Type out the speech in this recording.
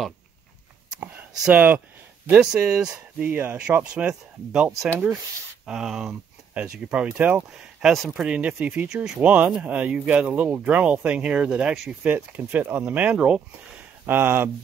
So this is the Shopsmith belt sander. As you can probably tell, has some pretty nifty features. One, you've got a little Dremel thing here that actually can fit on the mandrel.